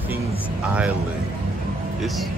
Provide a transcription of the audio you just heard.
Kings Island. This